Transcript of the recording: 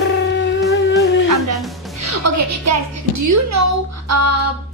I'm done. Okay, guys, do you know?